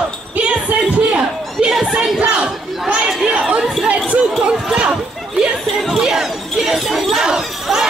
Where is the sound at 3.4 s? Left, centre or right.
Centre.